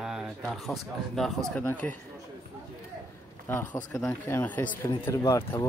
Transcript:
Дархост карданд ки ҳамин Спринтер бартаво.